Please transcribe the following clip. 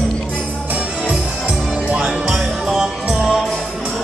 ไหวไปลองทอง